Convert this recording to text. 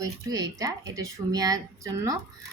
একটু এটা সুমিয়ার জন্য।